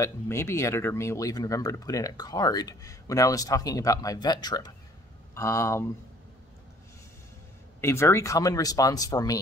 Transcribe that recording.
Maybe Editor Me will even remember to put in a card when I was talking about my vet trip. A very common response for me.